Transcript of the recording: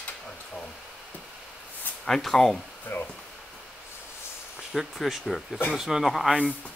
Ein Traum. Ein Traum. Ja. Stück für Stück. Jetzt müssen wir noch einen.